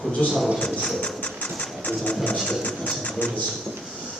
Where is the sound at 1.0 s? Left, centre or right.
Left.